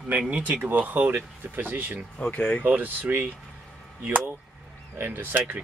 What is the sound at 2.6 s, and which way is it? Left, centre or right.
Speech, right.